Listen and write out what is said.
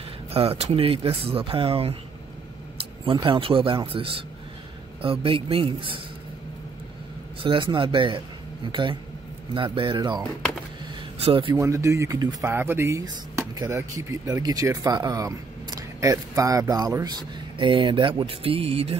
28, this is a pound, 1 pound, 12 ounces of baked beans. So that's not bad, okay? Not bad at all. So if you wanted to do, you could do 5 of these. Okay, that'll get you at $5, and that would feed.